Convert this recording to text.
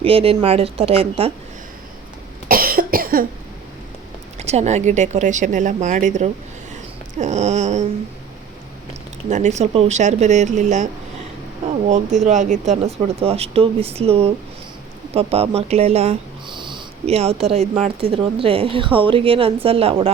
ಏನೇನು ಮಾಡಿರ್ತಾರೆ ಅಂತ. ಚೆನ್ನಾಗಿ ಡೆಕೋರೇಷನ್ ಎಲ್ಲ ಮಾಡಿದರು. ನನಗೆ ಸ್ವಲ್ಪ ಹುಷಾರು ಬೇರೆ ಇರಲಿಲ್ಲ, ಹೋಗ್ದಿದ್ರು ಆಗಿತ್ತು ಅನ್ನಿಸ್ಬಿಡ್ತು. ಅಷ್ಟು ಬಿಸಿಲು, ಪಾಪ ಮಕ್ಕಳೆಲ್ಲ ಯಾವ ಥರ ಇದು ಮಾಡ್ತಿದ್ರು ಅಂದರೆ ಅವ್ರಿಗೇನು ಅನಿಸಲ್ಲ.